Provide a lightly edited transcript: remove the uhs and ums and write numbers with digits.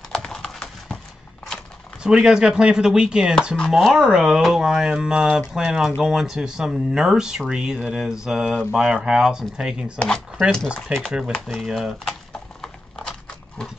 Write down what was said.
So what do you guys got planned for the weekend? Tomorrow I am planning on going to some nursery that is by our house and taking some Christmas picture with the